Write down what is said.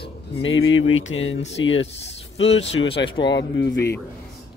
Maybe we can see a third Suicide Squad movie.